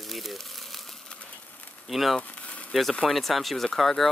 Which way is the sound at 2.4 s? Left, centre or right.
Left.